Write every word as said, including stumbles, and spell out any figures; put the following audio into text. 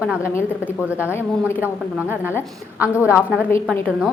ஆகலை மேல் திருப்பதி போகிறதுக்காக. மூணு மணிக்கு தான் ஓப்பன் பண்ணுவாங்க. அதனால அங்கே ஒரு of an hour wait பண்ணிட்டு இருந்தோம்.